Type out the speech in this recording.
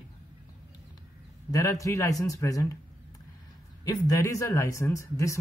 There are three lysines present. If there is a license, this